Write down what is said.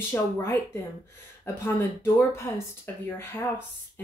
Shall write them upon the doorpost of your house.